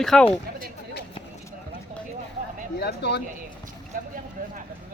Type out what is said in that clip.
เข้า ดีแล้วพี่ตูน